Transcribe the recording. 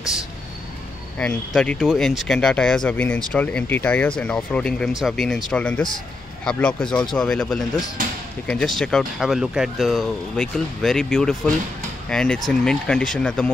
And 32-inch Kenda tires have been installed, empty tires and off-roading rims have been installed in this. Hublock is also available in this. You can just check out, have a look at the vehicle. Very beautiful, and it's in mint condition at the moment.